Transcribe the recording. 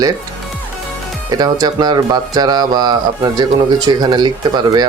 এটা হচ্ছে আপনার বাচ্চারা বা আপনার যে কোনো কিছু এখানে লিখতে পারবে।